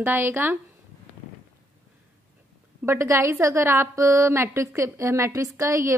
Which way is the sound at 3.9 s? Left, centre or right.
Right.